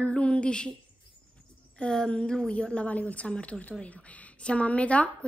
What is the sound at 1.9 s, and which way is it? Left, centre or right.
Speech, left.